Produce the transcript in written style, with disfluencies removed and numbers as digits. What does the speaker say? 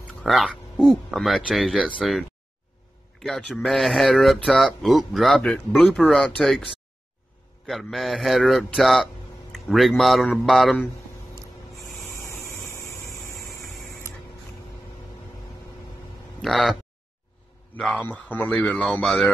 Ooh, I might change that soon. Got your Mad Hatter up top. Oop, dropped it. Blooper outtakes. Got a Mad Hatter up top. Rig mod on the bottom. Nah, I'm gonna leave it alone by there.